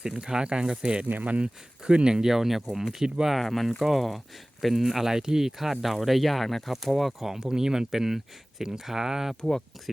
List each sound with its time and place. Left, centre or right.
0.0 s speech: centre
1.0 s speech: right
1.9 s speech: centre
3.3 s speech: centre
9.4 s speech: centre